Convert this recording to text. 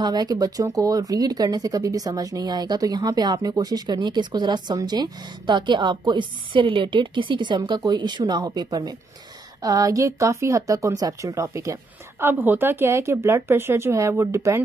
हुआ है कि बच्चों को रीड करने से कभी भी समझ नहीं आएगा, तो यहाँ पे आपने कोशिश करनी है कि इसको ज़रा समझें ताकि आपको इससे रिलेटेड किसी किस्म का कोई इशू ना हो पेपर में। ये काफ़ी हद तक कॉन्सेप्चुअल टॉपिक है। अब होता क्या है कि ब्लड प्रेशर जो है वो डिपेंड